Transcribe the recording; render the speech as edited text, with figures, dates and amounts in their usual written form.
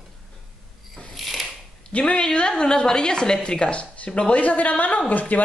Yo me voy a ayudar de unas varillas eléctricas. Si lo podéis hacer a mano, aunque os llevará